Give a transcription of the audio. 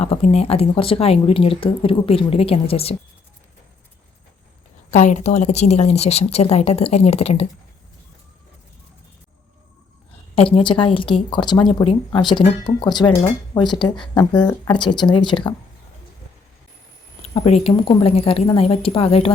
അപ്പോൾ പിന്നെ അതിൽ നിന്ന് കുറച്ച് കായും കൂടി ഉരിഞ്ഞെടുത്ത് ഒരു ഉപ്പേരും കൂടി വെക്കാമെന്ന് വിചാരിച്ചു. കായയുടെ തോലൊക്കെ ചീന്തി കളഞ്ഞതിന് ശേഷം ചെറുതായിട്ട് അത് അരിഞ്ഞെടുത്തിട്ടുണ്ട്. അരിഞ്ഞു വെച്ച കായയിലേക്ക് കുറച്ച് മഞ്ഞൾപ്പൊടിയും ആവശ്യത്തിന് ഉപ്പും കുറച്ച് വെള്ളവും ഒഴിച്ചിട്ട് നമുക്ക് അടച്ച് വെച്ചൊന്ന് വേവിച്ചെടുക്കാം. അപ്പോഴേക്കും കുമ്പളങ്ങ കറി നന്നായി വറ്റി പാകമായിട്ട്.